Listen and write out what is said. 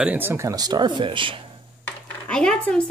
I did some kind of starfish. I got some.